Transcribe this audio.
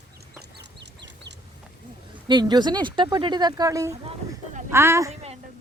നിഞ്ചൂസിന് ഇഷ്ടപ്പെട്ടിടി തക്കാളി. ആ.